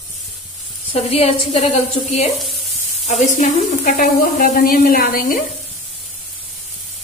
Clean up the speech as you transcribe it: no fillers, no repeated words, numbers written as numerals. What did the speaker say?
सब्जी अच्छी तरह गल चुकी है। अब इसमें हम कटा हुआ हरा धनिया मिला देंगे।